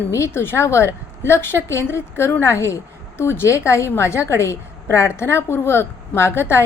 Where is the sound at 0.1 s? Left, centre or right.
Left.